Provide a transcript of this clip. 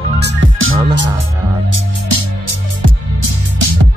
On the hot rod.